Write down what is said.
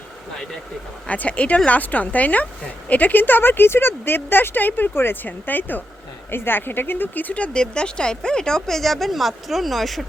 না, এটা একটাই কালার। আচ্ছা, এটা লাস্ট অন, তাই না? হ্যাঁ। এটা কিন্তু আবার কিছুটা দেবদাস টাইপের করেছেন, তাই তো? হ্যাঁ। এই দেখ, এটা কিন্তু কিছুটা দেবদাস টাইপের, এটাও পেয়ে যাবেন মাত্র 900।